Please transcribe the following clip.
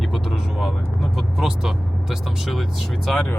І подорожували. Ну, просто хтось там шилить Швейцарію.